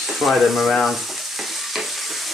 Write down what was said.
Fry them around.